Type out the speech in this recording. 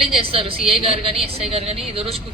చేస్తారు సిఐ గారు కానీ ఎస్ఐ గారు కానీ ఏదో రోజు.